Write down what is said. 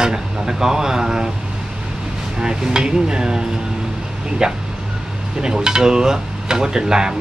Đây nè, là nó có hai cái miếng gạch. Cái này hồi xưa á, trong quá trình làm.